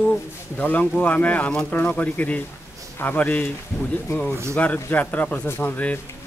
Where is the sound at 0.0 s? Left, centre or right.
Left.